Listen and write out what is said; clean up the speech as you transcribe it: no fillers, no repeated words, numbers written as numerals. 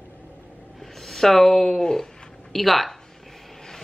So you got